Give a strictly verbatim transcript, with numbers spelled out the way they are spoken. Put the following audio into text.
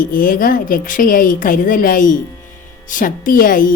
ഏക രക്ഷയായി, കരുതലായി, ശക്തിയായി.